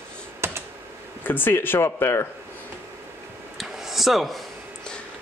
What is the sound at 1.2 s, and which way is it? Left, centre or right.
Speech, left.